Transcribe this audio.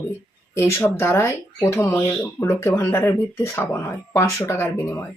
এইসব দ্বারাই প্রথম লক্ষ্মী ভাণ্ডারের ভিত্তি স্থাপন হয় 500 টাকার বিনিময়ে।